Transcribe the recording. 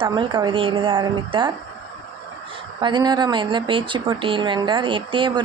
தமிழ் கவிதை எழுத ஆரம்பித்தார். 11ஆம் வயதில் பேச்சு போட்டியில் வென்றார். எட்டயபுரம்.